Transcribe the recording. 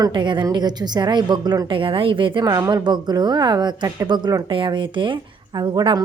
ఉంటాయి కదండి. ఇక చూసారా, ఈ బొగ్గులు ఉంటాయి కదా, ఇవైతే మామూలు బొగ్గులు, కట్టె బొగ్గులు ఉంటాయి. అవి కూడా.